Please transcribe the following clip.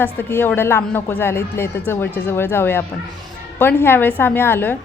असतं की एवढं लांब नको जायला, इथल्या इथं जवळच्या जवळ जाऊया आपण. पण ह्यावेळेस आम्ही आलो.